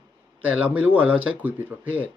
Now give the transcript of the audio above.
แต่เราไม่รู้ว่าเราใช้ขลุ่ยผิดประเภท